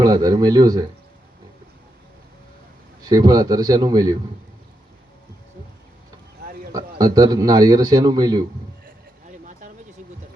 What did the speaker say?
અધર મેલ્યું છે. શ્રીફળ અતર શેનું મેલ્યું? અત્તર નાળિયેર શેનું મેલ્યું?